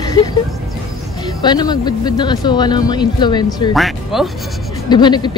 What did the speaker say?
Paano magbudbud ng asukal ng mga influencer? Wow. Di ba?